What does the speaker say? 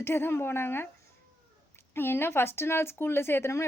தான் போனாங்க. என்ன ஃபஸ்ட்டு நாள் ஸ்கூலில் சேர்த்தனோம்னா.